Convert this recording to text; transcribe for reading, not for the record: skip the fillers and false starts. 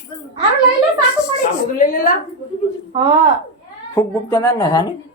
આરું લઈ લે, સાકુ પડી. સાકુ તો લઈ લેલા. હા. ફૂક બુક તો ના સાની.